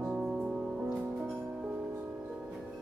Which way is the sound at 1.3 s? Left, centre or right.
Right.